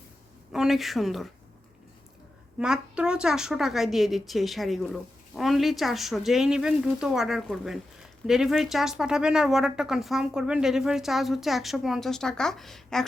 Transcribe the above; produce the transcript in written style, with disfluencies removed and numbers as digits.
অনেক সুন্দর। মাত্র 400 টাকায় দিয়ে দিচ্ছি এই শাড়িগুলো, অনলি 400। যেই নেবেন দ্রুত অর্ডার করবেন, ডেলিভারি চার্জ পাঠাবেন আর অর্ডারটা কনফার্ম করবেন। ডেলিভারি চার্জ হচ্ছে 150 টাকা।